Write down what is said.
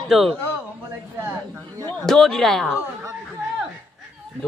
तो दो गिराया।